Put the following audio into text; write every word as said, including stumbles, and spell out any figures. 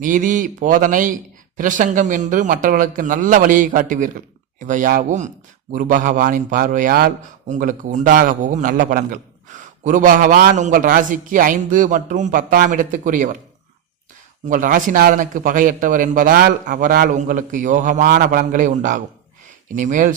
நீதி, போதனை, பிரசங்கம் என்று மற்றவர்களுக்கு நல்ல வழியை காட்டுவீர்கள். இவையாவும் குரு பகவானின் பார்வையால் உங்களுக்கு உண்டாக போகும் நல்ல பலன்கள். குரு பகவான் உங்கள் ராசிக்கு ஐந்து மற்றும் பத்தாம் இடத்துக்குரியவர். உங்கள் ராசிநாதனுக்கு பகையற்றவர் என்பதால் அவரால் உங்களுக்கு யோகமான பலன்களே உண்டாகும். இனிமேல்.